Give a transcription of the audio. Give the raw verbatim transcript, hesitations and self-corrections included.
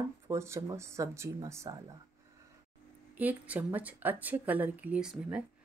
Four चम्मच सब्जी मसाला, एक चम्मच अच्छे कलर के लिए इसमें मैं।